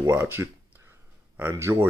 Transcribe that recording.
Watch it. I enjoy.